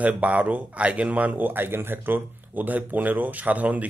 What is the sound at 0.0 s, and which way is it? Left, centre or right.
A man's voice, right.